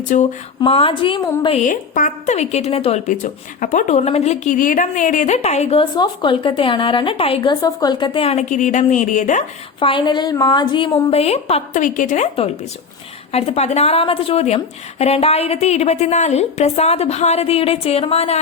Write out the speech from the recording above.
മാജി മുംബൈയെ 10 വിക്കറ്റിന് തോൽപ്പിച്ചു. അപ്പോൾ ടൂർണമെന്റിൽ കിരീടം നേടിയത് ടൈഗേഴ്സ് ഓഫ് കൊൽക്കത്തയാണ്. ആരാണ്? ടൈഗേഴ്സ് ഓഫ് കൊൽക്കത്തയാണ് കിരീടം നേടിയത്. ഫൈനലിൽ മാജി മുംബൈയെ 10 വിക്കറ്റിന് തോൽപ്പിച്ചു. അടുത്ത 16-ാമത്തെ ചോദ്യം, 2024 പ്രസാദ് ഭാരതിയുടെ ചെയർമാനായി